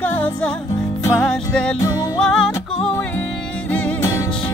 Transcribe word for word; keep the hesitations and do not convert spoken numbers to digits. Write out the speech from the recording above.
Casa, faz dele um arco-íris.